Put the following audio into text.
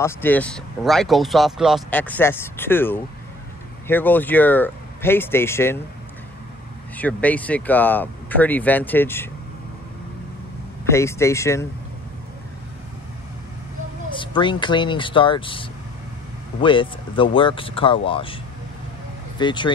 This Ryko Soft Gloss XS2. Here goes your pay station. It's your basic pretty vintage pay station. Spring cleaning starts with the Worx Car Wash, featuring